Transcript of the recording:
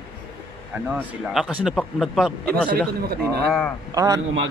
Ano sila? Ah, kasi nagpa ano na sila. Di ba sabi ko nimo kanina? Oo. Ah, Kaninang umaga.